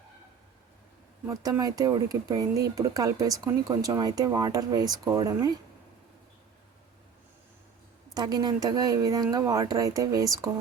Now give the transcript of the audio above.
మొత్తం అయితే ఉడికిపోయింది. ఇప్పుడు కలిపేసుకొని కొంచెం అయితే వాటర్ వేసుకోవడమే. తగినంతగా ఈ విధంగా వాటర్ అయితే వేసుకోవాలి.